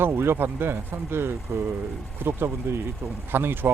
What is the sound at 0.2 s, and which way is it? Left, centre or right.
Speech, right.